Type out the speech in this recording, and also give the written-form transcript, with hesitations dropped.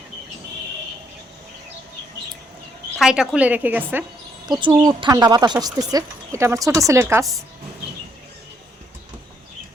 থাইটা খুলে রেখে গেছে, প্রচুর ঠান্ডা বাতাস আসতেছে। এটা আমার ছোট ছেলের কাজ।